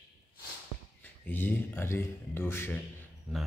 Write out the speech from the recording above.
Iyi ari douche.